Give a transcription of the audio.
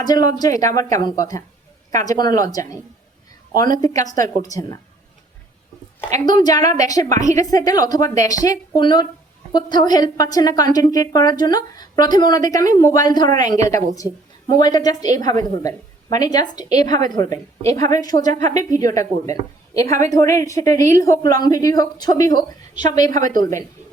কাজে লজ্জা, এটা আবার কেমন কথা? কাজে কোনো লজ্জা নেই, অনৈতিক কাজ তো আর করছেন না। একদম যারা দেশের বাহিরে সেটেল অথবা দেশে কোনো কোথাও হেল্প পাচ্ছেন না কন্টেন্ট ক্রিয়েট করার জন্য, প্রথমে ওনাদেরকে আমি মোবাইল ধরার অ্যাঙ্গেলটা বলছি। মোবাইলটা জাস্ট এইভাবে ধরবেন, মানে জাস্ট এভাবে ধরবেন, এভাবে সোজাভাবে ভিডিওটা করবেন। এভাবে ধরে সেটা রিল হোক, লং ভিডিও হোক, ছবি হোক, সব এভাবে তুলবেন।